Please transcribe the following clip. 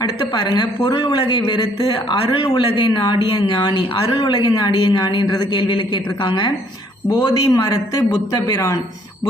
அடுத்து பாருங்க, பொருள் உலகை வெறுத்து அருள் உலகை நாடிய ஞானி. அருள் உலகை நாடிய ஞானின்றது கேள்வியில் கேட்டிருக்காங்க. போதி மரத்து புத்தபிரான்.